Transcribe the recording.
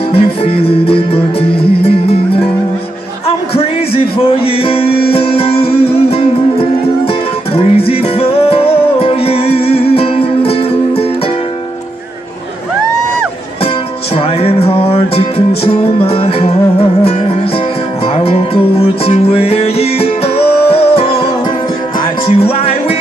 You feel it in my kiss. I'm crazy for you, crazy for you. Trying hard to control my heart, I walk over to where you are. Eye to eye we